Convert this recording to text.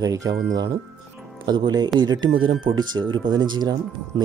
കഴിക്കാവുന്നതാണ്. അതുപോലെ ഇരട്ടിമധുരം പൊടിച്ച് ഒരു 15 ഗ്രാം.